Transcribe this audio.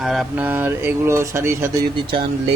আর আপনার এগুলো শাড়ির সাথে যদি চান।